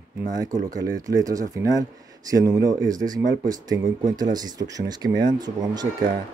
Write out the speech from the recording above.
Nada de colocarle letras al final. Si el número es decimal, pues tengo en cuenta las instrucciones que me dan. Supongamos que acá.